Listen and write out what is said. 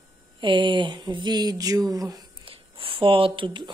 Vídeo, foto.